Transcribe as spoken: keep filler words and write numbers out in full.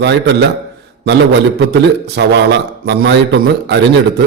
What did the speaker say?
ചെറുതായിട്ടല്ല, നല്ല വലുപ്പത്തിൽ സവാള നന്നായിട്ടൊന്ന് അരിഞ്ഞെടുത്ത്.